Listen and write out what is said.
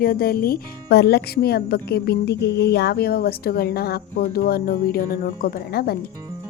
ವಿಡಿಯೋದಲ್ಲಿ ವರಲಕ್ಷ್ಮಿ ಹಬ್ಬಕ್ಕೆ ಬಿಂದಿಗೆಗೆ ಯಾವ್ಯಾವ ವಸ್ತುಗಳನ್ನ ಹಾಕ್ಬೋದು ಅನ್ನೋ ವಿಡಿಯೋನ ನೋಡ್ಕೊಬರೋಣ ಬನ್ನಿ.